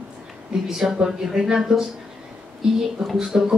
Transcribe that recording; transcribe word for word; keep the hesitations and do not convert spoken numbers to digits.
División por Virreinatos, y justo.